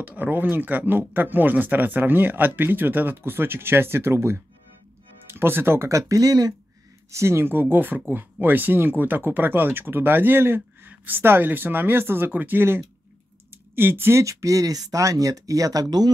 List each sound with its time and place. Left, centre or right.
0.0 s speech: right
7.1 s speech: right